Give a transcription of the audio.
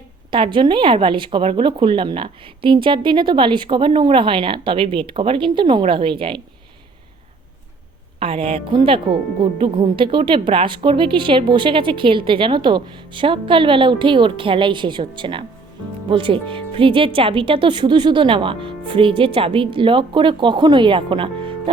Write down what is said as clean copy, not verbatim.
তার জন্যই আর বালিশ কভারগুলো খুললাম না। 3-4 দিনে তো বালিশ কভার নোংরা হয় না, তবে বেড কভার কিন্তু নোংরা হয়ে যায়। আর এখন দেখো গুড্ডু ঘুম থেকে উঠে ব্রাশ করবে কিসের, বসে গেছে খেলতে, জানো তো। সকালবেলা উঠেই ওর খেলাই শেষ হচ্ছে না। বলছে ফ্রিজের চাবিটা তো শুধু শুধু নেওয়া, ফ্রিজের চাবি লক করে কখনোই রাখো না।